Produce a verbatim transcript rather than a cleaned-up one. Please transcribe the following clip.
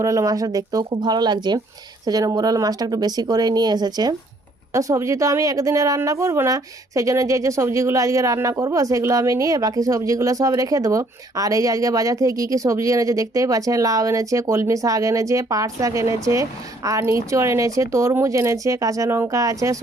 মোরলা মাছটা দেখতেও খুব ভালো লাগছে, সেজন্য মোরলা মাছটা একটু বেশি করে নিয়ে এসেছে। তো সবজি তো আমি একদিনে রান্না করব না, সেই জন্য যে যে সবজিগুলো আজকে রান্না করব সেগুলো আমি নিয়ে বাকি সবজিগুলো সব রেখে দেবো। আর এই যে আজকে বাজার থেকে কী কী সবজি এনেছে দেখতেই পাচ্ছেন, লাউ এনেছে, কলমি শাক এনেছে, পাট শাক এনেছে, আর নিচড় এনেছে, তরমুজ এনেছে, কাঁচা লঙ্কা আছে।